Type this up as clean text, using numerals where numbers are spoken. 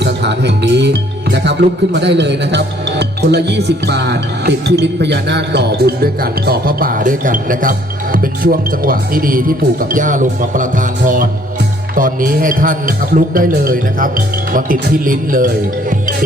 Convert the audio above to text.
สถานแห่งนี้นะครับ ลุกขึ้นมาได้เลยนะครับ คนละ 20 บาท ติดที่ลิ้นพญานาคต่อบุญด้วยกันต่อพระป่าด้วยกันนะครับ เป็นช่วงจังหวะที่ดีที่ปู่กับย่าลงมาประทานพร ตอนนี้ให้ท่านนะครับลุกได้เลยนะครับ มาติดที่ลิ้นเลย